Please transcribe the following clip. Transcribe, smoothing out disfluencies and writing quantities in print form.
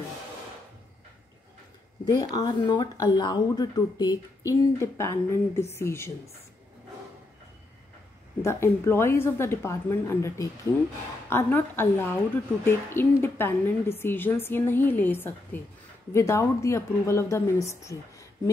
They are not allowed to take independent decisions. The employees of the department undertaking are not allowed to take independent decisions, ये नहीं ले सकते without the approval of the ministry.